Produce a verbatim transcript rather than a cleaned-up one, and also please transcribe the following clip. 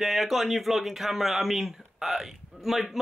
I got a new vlogging camera. I mean, uh, my, my